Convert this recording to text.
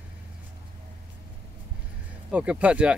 Oh, good putt, Jack.